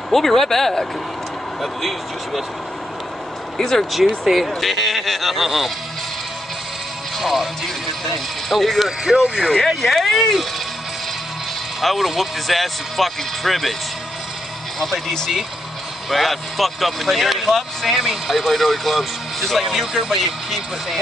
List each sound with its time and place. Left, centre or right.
0.1 s speech: centre
3.5 s speech: centre
7.2 s music: centre
8.5 s speech: centre
9.0 s speech: centre
9.7 s speech: centre
11.8 s speech: centre
14.8 s speech: centre